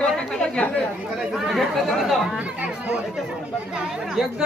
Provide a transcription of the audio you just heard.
एक.